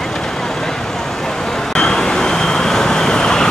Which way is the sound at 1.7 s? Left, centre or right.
Centre.